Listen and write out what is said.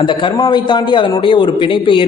அந்த கர்மாவை தாண்டி அதனுடைய ஒரு பிணைப்பை